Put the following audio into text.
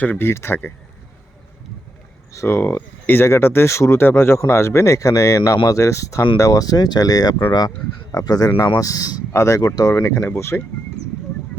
ভিড় থাকে। সো এই জায়গাটাতে শুরুতে আপনারা যখন আসবেন, এখানে নামাজের স্থান দেওয়া আছে, চাইলে আপনারা আপনাদের নামাজ আদায় করতে পারবেন এখানে বসে।